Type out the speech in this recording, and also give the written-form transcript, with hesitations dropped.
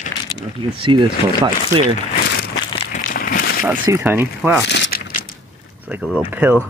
I don't know if you can see this one, it's not clear. It's not too tiny. Wow. It's like a little pill.